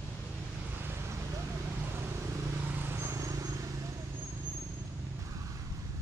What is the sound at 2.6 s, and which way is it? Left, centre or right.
Vehicle, right.